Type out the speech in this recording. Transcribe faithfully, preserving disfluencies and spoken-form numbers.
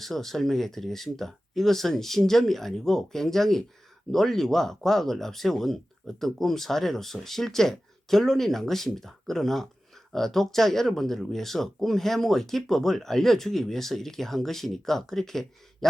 설명해 드리겠습니다. 이것은 신점이 아니고 굉장히 논리와 과학을 앞세운 어떤 꿈 사례로서 실제 결론이 난 것입니다. 그러나 독자 여러분들을 위해서 꿈 해몽의 기법을 알려주기 위해서 이렇게 한 것이니까 그렇게.